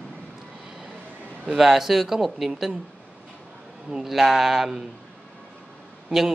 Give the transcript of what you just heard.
Và sư có một niềm tin là nhân.